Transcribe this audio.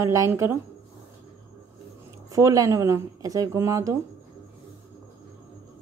Line करो, 4 line बनाओ, ऐसे घुमा दो।